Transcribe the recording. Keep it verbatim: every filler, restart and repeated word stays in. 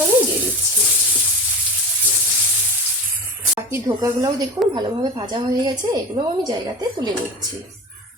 আমি দিয়ে দিচ্ছি। বাকি ধোকাগুলোও দেখুন ভালোভাবে ভাজা হয়ে গেছে, এগুলোও আমি জায়গাতে তুলে নিচ্ছি।